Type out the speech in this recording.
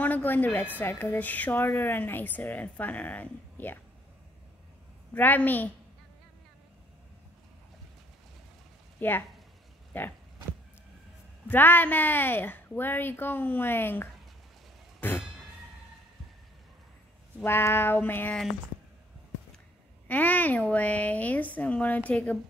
Want to go in the red side because it's shorter and nicer and funner and yeah. Drive me. Yeah. There. Drive me! Where are you going? Wow, man. Anyways, I'm going to take a